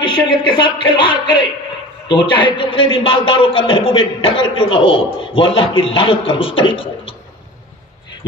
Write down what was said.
की शरीयत के साथ खिलवाड़ करे तो वो चाहे जितने भी मालदारों का महबूब नजर क्यों न हो, वो अल्लाह की लानत का मुस्तहिक होगा।